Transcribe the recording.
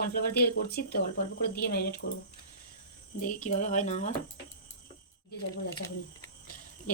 Cornflour দিয়ে করছি তো, অল্প অল্প করে দিয়ে ম্যারিনেট করবো, দেখি কীভাবে হয় না হয়। দিয়ে জল পড়ে যাচ্ছে এখনই।